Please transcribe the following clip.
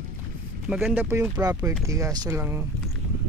Maganda po yung property, kaso lang.